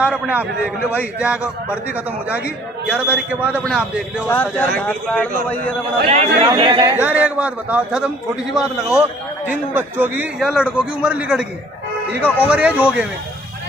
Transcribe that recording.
यार अपने आप ही देख लो भाई, जाएगा भर्ती खत्म हो जाएगी 11 तारीख के बाद, अपने आप देख लो। यार एक बात बताओ, अच्छा तुम छोटी सी बात लगाओ, जिन बच्चों की या लड़कों की उम्र लिकड़ गई, ठीक है, ओवर एज हो गए में।